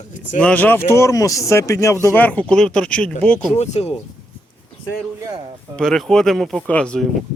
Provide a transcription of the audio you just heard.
Нажав тормоз, це підняв доверху, коли торчить боком. Що цього? Це руля. Переходимо, показуємо.